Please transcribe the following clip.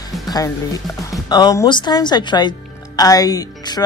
Kindly. Most times I try.